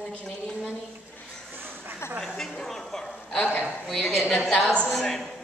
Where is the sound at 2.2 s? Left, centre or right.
Centre.